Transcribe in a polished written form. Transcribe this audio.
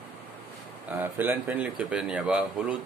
Feline panleukopenia বা হলুদ।